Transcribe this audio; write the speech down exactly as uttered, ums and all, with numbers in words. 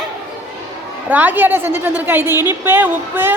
ராகி அடை செஞ்சுட்டு வந்திருக்கேன். இது இனிப்பு, உப்பு.